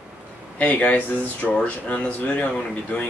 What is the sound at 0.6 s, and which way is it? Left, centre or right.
Speech, left.